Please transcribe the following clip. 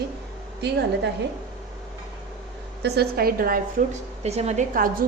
ती घालत आहे. तसंच काही ड्रायफ्रूट्स, त्याच्यामध्ये काजू.